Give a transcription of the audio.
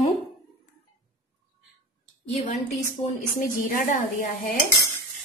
ये 1 टीस्पून इसमें जीरा डाल दिया है।